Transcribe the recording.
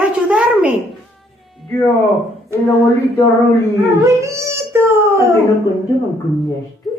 Ayudarme. Yo, el abuelito Ruli. ¡Abuelito! ¿A que no contaban con mi astucia?